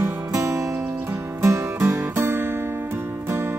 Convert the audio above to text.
(no speech)